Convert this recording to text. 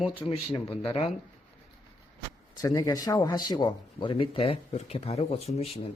못 주무시는 분들은 저녁에 샤워하시고 머리 밑에 이렇게 바르고 주무시면.